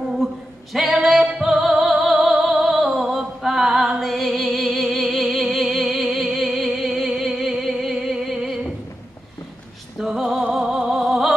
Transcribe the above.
Пчелы попали. Што